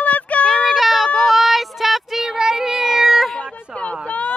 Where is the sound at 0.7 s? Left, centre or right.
Centre.